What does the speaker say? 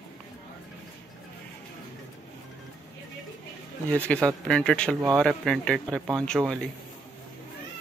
ये इसके साथ प्रिंटेड शलवार है, प्रिंटेड पांचों वाली।